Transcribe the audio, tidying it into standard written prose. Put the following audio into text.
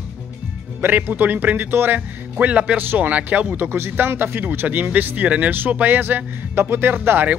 Reputo l'imprenditore quella persona che ha avuto così tanta fiducia di investire nel suo paese da poter dare